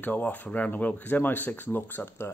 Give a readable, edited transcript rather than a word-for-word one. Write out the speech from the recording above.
Go off around the world, because MI6 looks at the